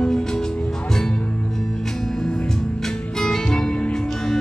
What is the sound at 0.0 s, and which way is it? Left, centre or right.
Music, centre.